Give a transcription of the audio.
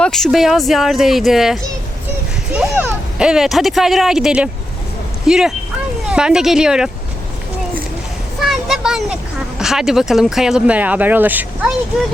Bak şu beyaz yerdeydi. Evet, hadi kaydırağa gidelim. Yürü. Ben de geliyorum. Sen de ben de kay. Hadi bakalım kayalım beraber, olur. Ay.